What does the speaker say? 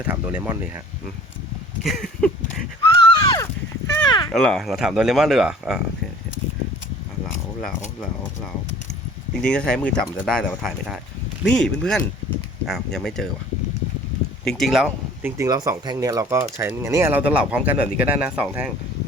ถามโดเรมอนเลยฮะ แล้วเหรอเราถามโดเรมอนเลยเหรอโอเคโอเค เหลาเหลาเหลาเหลา จริงๆจะใช้มือจับจะได้แต่ว่าถ่ายไม่ได้ นี่เพื่อนๆอ้าวยังไม่เจอว่ะ จริง ๆ แล้วสองแท่งเนี้ยเราก็ใช้นี่ไงเนี่ยเราจะเหลาพร้อมกันแบบนี้ก็ได้นะสองแท่ง